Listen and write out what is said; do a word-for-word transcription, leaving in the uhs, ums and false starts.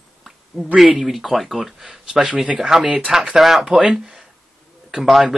Really, really quite good. Especially when you think of how many attacks they're outputting, combined with